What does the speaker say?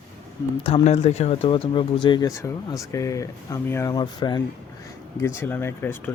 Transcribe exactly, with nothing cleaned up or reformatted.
Thumbnail দেখে হয়তো তোমরা বুঝেই গেছো, আজকে আমি আর আমার ফ্রেন্ড গেছিলাম এক রেস্টুরেন্ট।